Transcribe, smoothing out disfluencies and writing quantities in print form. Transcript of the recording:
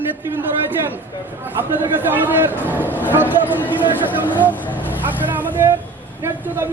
নেতৃবৃন্দ রয়েছেন, আপনাদের কাছে আমাদের শ্রদ্ধা এবং বিনয়ের সাথে অনুরোধ, আপনারা আমাদের ন্যায্য দাবি।